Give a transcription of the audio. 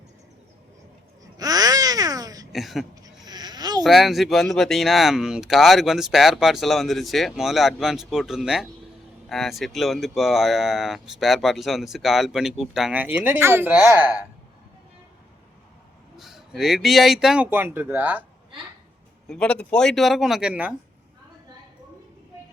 Friends, இப்போ வந்து பார்த்தீங்கன்னா காருக்கு வந்து ஸ்பேர் பார்ட்ஸ் எல்லாம் வந்துருச்சு. முதல்ல அட்வான்ஸ் போட்டிருந்தேன். செட்டில் வந்து இப்போ ஸ்பேர் பார்ட்ஸாக வந்துருச்சு. கால் பண்ணி கூப்பிட்டாங்க. என்னடி பண்ணுற? ரெடி ஆகித்தாங்க உட்காந்துருக்குறா. இவ்விடத்து போயிட்டு வரக்கு உனக்கு என்ன?